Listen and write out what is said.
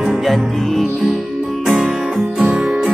Janji.